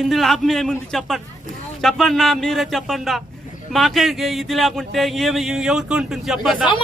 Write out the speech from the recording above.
ఇందులో లాభం ఏముంది చెప్పండి, చెప్పండి మీరే చెప్పండి. మాకే ఇది లేకుంటే ఏమి ఎవరికి ఉంటుంది చెప్పండి.